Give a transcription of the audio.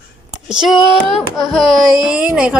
ชื่อเฮ้ยไหนขอ